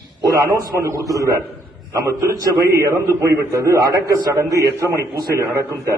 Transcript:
ஒரு அனௌன்ஸ்மெண்ட் கொடுத்திருக்கிறார். நம்ம திருச்சபை இறந்து போய்விட்டது, அடக்க சடங்கு 8 மணி பூசையில நடக்கும்.